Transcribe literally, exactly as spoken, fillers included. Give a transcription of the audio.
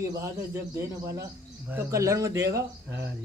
की बात है, जब देने वाला तो कलर में देगा। हाँ।